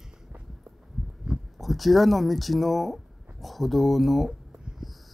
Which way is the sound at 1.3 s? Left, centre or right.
Centre.